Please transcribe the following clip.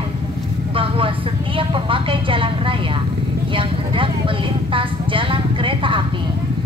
Bahwa setiap pemakai jalan raya yang hendak melintas jalan kereta api.